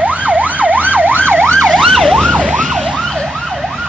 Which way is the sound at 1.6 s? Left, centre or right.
Centre.